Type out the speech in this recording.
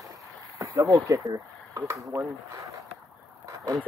Double kicker. This is one.